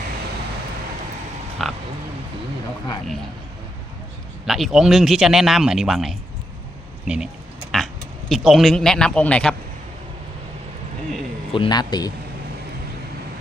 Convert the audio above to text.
ครับ แล้วขาด แล้วอีกองค์หนึ่งที่จะแนะนำอันนี้วางไหน นี่อ่ะอีกองค์หนึ่งแนะนำองค์ไหนครับ คุณนาตี